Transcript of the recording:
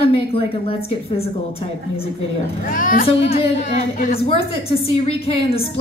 Make like a Let's Get Physical type music video. And so we did, and it is worth it to see Rike and the